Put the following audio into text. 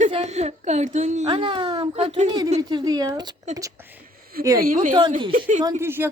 Sen? Karton yiyor. Anam kartonu yedi bitirdi ya. Evet, bu tontiş. Tontiş.